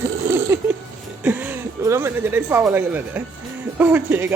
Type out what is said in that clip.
ดูแล้วไม่น่าจะได้เฝ้าอะไรกันเลยเนี่ยโอเค